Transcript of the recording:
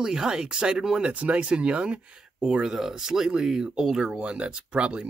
High excited one that's nice and young, or the slightly older one that's probably